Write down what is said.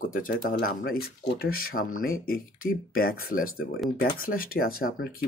করতে চাই তাহলে আমরা এই কোটের সামনে একটি ব্যাকস্ল্যাশ দেবো এবং ব্যাকস্ল্যাশটি আছে আপনার কি।